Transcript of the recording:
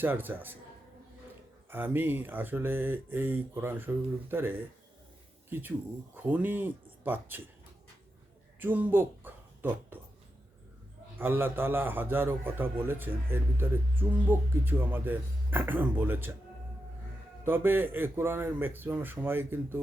Research আছে। আমি আসলে এই কোরআন শরীফের ভিতরে কিছু খনি পাচ্ছি, চুম্বক তত্ত্ব। আল্লাহ তাআলা হাজারো কথা বলেছেন, এর ভিতরে চুম্বক কিছু আমাদের বলেছেন। তবে এ কোরআনের ম্যাক্সিমাম সময় কিন্তু।